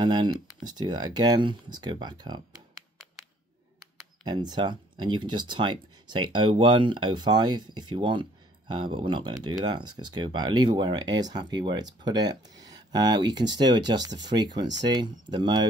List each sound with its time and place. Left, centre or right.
0.0 s speech: centre
4.2 s speech: centre